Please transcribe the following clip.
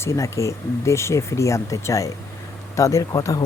হাসিনাকে দেশে ফিরিয়ে আনতে চায়। তাদের কথা।